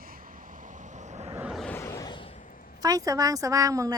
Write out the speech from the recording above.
ไฟสว่างสว่างหม่อง